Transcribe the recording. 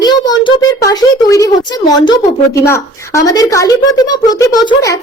মণ্ডপের পাশেই তৈরি হচ্ছে মণ্ডপ ও প্রতিমা। আমাদের কালী প্রতিমা প্রতি বছর।